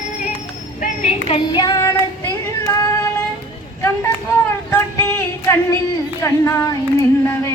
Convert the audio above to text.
പെണ്ണിൻ കല്യാണത്തിൻ നാള് കണ്ടപ്പോൾ തൊട്ടേ കണ്ണിൽ കണ്ണായി നിന്നവേ.